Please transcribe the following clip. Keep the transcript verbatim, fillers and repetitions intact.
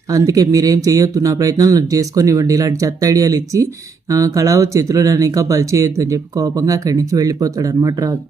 అందుకే మీరేం చేయొద్దు, నా ప్రయత్నాలు నన్ను చేసుకొని ఇవ్వండి, ఇలాంటి చెత్త ఐడియాలు ఇచ్చి కళావతి చేతిలో నన్ను ఇంకా బలి చేయొద్దు అని చెప్పి కోపంగా అక్కడి నుంచి వెళ్ళిపోతాడు అనమాట రాజు.